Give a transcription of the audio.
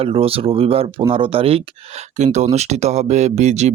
রোজ রবিবার 15 তারিখ কিন্তু অনুষ্ঠিত হবে বিজি।